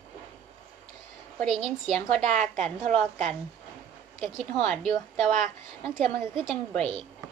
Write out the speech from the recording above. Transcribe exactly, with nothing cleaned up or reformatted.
บ่ได้ยินเสียงเขาด่ากันทะเลาะกัน ก็คิดฮอดอยู่ แต่ว่าลางเทื่อมันก็คือจั่งเบรก